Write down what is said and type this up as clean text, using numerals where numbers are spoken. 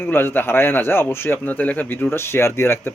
যাতে হারায় না যায়, অবশ্যই আপনারা তাহলে একটা ভিডিওটা শেয়ার দিয়ে রাখতে।